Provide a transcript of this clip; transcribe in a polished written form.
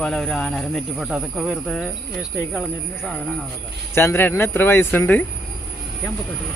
പോലെ ഒരു ആനരം നെറ്റിപ്പെട്ട അതൊക്കെ വെറുതെ വേസ്റ്റേക്ക് കളഞ്ഞിരുന്ന സാധനമാണ് അതൊക്കെ. ചന്ദ്രേട്ടന് എത്ര വയസ്സുണ്ട്? എനിക്ക് 58.